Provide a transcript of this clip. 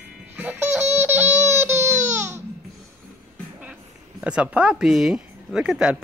That's a puppy. Look at that.